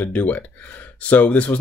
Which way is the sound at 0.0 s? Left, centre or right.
Left.